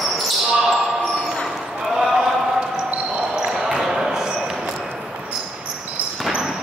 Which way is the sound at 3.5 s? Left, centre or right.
Centre.